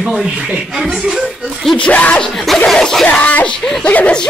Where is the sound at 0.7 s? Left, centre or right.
Centre.